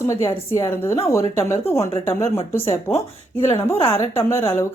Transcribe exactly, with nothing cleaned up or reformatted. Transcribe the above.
பாசுமதி அரிசியாக இருந்ததுன்னா ஒரு டம்ளருக்கு ஒன்றரை டம்ளர் மட்டும் சேர்ப்போம். இதில் நம்ம ஒரு அரை டம்ளர் அளவுக்கு.